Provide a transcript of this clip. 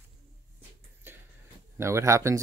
Now what happens